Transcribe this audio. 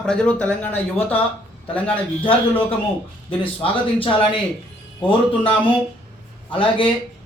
ప్రజలు, తెలంగాణ యువత, తెలంగాణ విద్యార్థి లోకము దీన్ని స్వాగతించాలని కోరుతున్నాము. అలాగే.